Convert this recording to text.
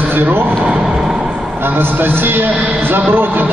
Мастеров Анастасия Забродина.